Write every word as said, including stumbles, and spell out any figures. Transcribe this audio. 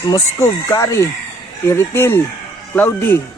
Moscow, Kari, Iritil, Cloudy.